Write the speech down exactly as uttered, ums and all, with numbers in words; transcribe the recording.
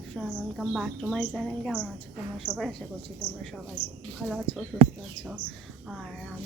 Welcome back to my channel. কেমন আছো তোমরা সবাই? আশা করছি তোমরা সবাই ভালো আছো, সুস্থ আছো। আর।